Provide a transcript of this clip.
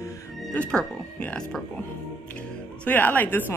It's purple. Yeah, it's purple. So yeah, I like this one.